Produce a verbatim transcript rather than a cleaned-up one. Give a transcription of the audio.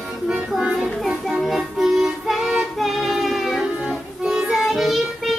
Ми коли тебе не підведем, ти за рік.